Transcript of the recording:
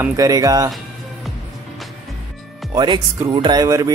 करेगा और एक स्क्रू ड्राइवर भी।